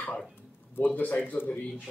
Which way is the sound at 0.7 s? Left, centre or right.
Left.